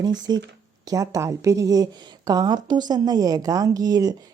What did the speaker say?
Say ക്യാ താൽപര്യ ഹേ? കാർത്തൂസ് എന്ന ഏകാംഗിയിൽ.